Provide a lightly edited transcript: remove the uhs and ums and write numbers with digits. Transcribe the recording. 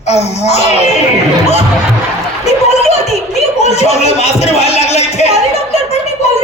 मी बोलली होती, मी बोलली होती. तुझ्यामुळे मासरी व्हायला लागला इथे. सॉरी डॉक्टर, पण मी बोलली.